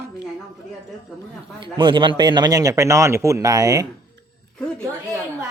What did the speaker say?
แม่ใหญ่นอนผู้เดียวเด้อก็เมื่อไป มื้อที่มันเป็นนะมันยังอยากไปนอนอยู่พุ่นใด คือ ตัวเองว่